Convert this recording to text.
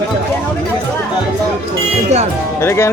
এটা কেন?